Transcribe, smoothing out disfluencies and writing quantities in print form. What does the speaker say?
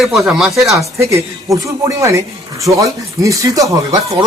পচা মাছের আঁশ থেকে প্রচুর পরিমাণে জল নিঃসৃত হবে বা তরল।